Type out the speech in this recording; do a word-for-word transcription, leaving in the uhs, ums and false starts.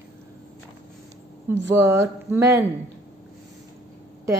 Workmen.